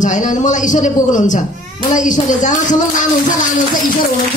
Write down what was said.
होइन। अनि मलाई ईश्वरले बोक्नुहुन्छ, मलाई ईश्वरले जहाँसम्म लानुहुन्छ लानुहुन्छ, ईश्वर हुनुहुन्छ।